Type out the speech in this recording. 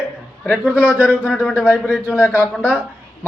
ప్రకృతిలో జరుగుతున్నటువంటి వైపరీత్యంలే కాకుండా.